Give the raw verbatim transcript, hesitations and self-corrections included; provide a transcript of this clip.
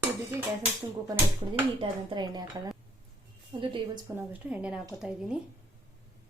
ಇದಕ್ಕೆ gas spoon ಕುಕ್ಕರ್ನ ಇಟ್ಕೊಂಡಿದ್ದೀನಿ. Heat ಆದ ನಂತರ ಎಣ್ಣೆ ಹಾಕೋಣ. ಒಂದು ಟೇಬಲ್ ಸ್ಪೂನ್ ಆಗೋಷ್ಟು ಎಣ್ಣೆನ ಹಾಕೋತಾ ಇದ್ದೀನಿ.